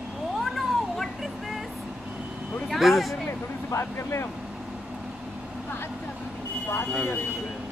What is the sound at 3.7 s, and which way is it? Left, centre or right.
Speech, left.